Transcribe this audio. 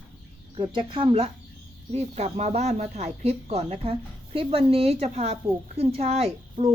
เกือบจะค่ำละ รีบกลับมาบ้านมาถ่ายคลิปก่อนนะคะ คลิปวันนี้จะพาปลูกขึ้นช่ายปลูก